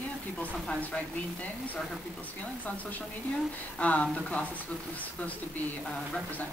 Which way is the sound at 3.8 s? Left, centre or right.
Left.